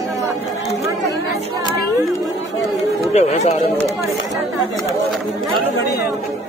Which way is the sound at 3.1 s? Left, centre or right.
Left.